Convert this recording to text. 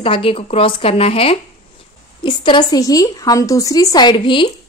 धागे को क्रॉस करना है। इस तरह से ही हम दूसरी साइड भी।